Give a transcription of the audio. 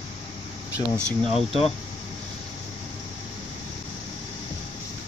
Przełącznik na auto.